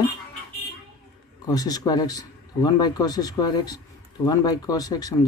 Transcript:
Cos square x, तो 1 by cos square x, तो 1 by cos x हम।